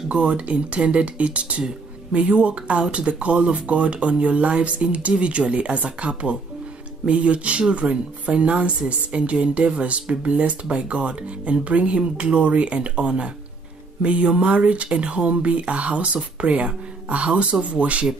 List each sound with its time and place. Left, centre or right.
0.1 s speech: right